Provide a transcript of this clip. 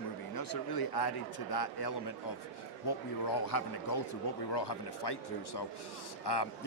Movie, you know, so it really added to that element of what we were all having to go through, what we were all having to fight through. So,